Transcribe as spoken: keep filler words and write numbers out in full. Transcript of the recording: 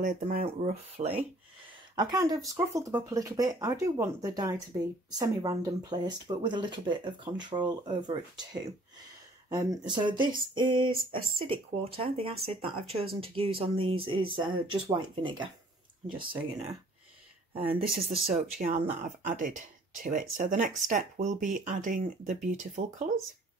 Laid them out roughly. I've kind of scruffled them up a little bit. I do want the die to be semi-random placed, but with a little bit of control over it too. Um, so this is acidic water. The acid that I've chosen to use on these is uh, just white vinegar, just so you know. And this is the soaked yarn that I've added to it. So the next step will be adding the beautiful colours.